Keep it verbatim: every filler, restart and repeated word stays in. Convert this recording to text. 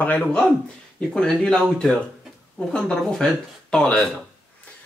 Parallélogramme يكون عندي la hauteur وكنضربو في هاد الطول هذا.